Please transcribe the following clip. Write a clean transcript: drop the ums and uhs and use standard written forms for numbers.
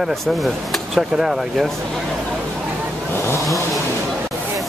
Edison to check it out, I guess.